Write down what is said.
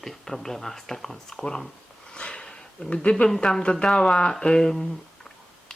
Tych problemach z taką skórą. Gdybym tam dodała